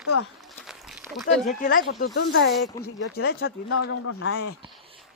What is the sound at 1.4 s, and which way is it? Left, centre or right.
Speech, left.